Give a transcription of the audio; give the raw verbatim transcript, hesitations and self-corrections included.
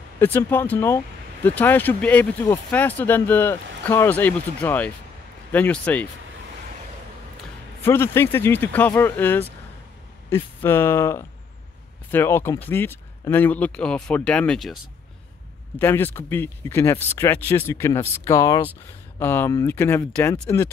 It's important to know the tire should be able to go faster than the car is able to drive. Then you're safe. Further things that you need to cover is if, uh, if they're all complete, and then you would look uh, for damages. Damages could be, you can have scratches, you can have scars, um, you can have dents in the